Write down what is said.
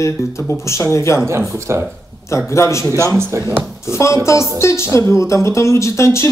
To było puszczanie wianków. Wianków, tak. Tak, graliśmy tam. Fantastyczne było tam, bo tam ludzie tańczyli.